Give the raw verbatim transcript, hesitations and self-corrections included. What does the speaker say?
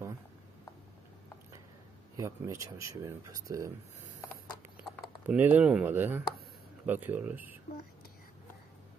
Yapmaya çalışıyor benim fıstığım. Bu neden olmadı? Bakıyoruz.